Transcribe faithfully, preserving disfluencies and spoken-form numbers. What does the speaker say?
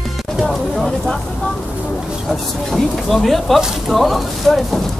Komm her, Paprika auch noch mit rein.